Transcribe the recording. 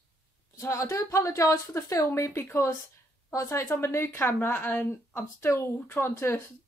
So I do apologise for the filming because, like I say, it's on my new camera and I'm still trying to